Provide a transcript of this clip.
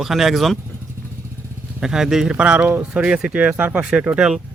ওখানে একজন। এখানে দিঘির পাড় আরও ছড়িয়ে ছিটিয়ে চারপাশে টোটাল।